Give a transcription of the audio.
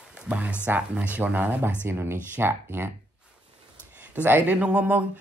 Bahasa nasionalnya bahasa Indonesia nya. Terus aya nu ngomong.